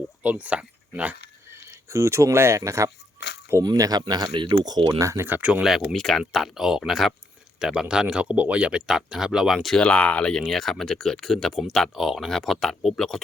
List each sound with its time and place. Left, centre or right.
0.2 s speech: centre
1.5 s speech: right
3.6 s speech: right
4.9 s speech: right
5.4 s speech: centre
5.6 s speech: centre
9.8 s speech: centre